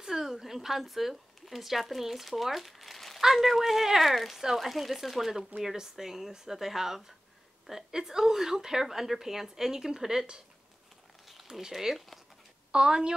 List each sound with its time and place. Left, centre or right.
0.0 s a woman's voice: centre
11.2 s a woman's voice: centre